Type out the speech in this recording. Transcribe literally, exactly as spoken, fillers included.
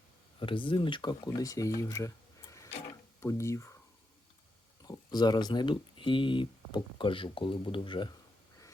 Резиночка, кудись я її вже подів. Ну, зараз знайду і покажу, коли буду вже.